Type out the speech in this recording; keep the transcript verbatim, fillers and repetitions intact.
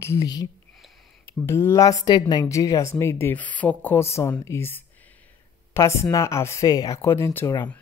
Blasted Nigerians make they focus on his personal affair, according to am.